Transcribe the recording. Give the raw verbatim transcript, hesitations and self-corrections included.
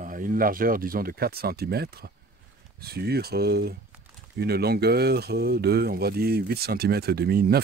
Une largeur, disons, de quatre centimètres sur euh, une longueur de, on va dire, huit centimètres et demi, neuf.